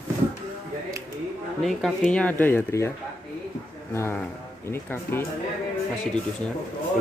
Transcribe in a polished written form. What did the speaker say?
Ini kakinya ada ya Tri ya. Nah, ini kaki masih di dusnya.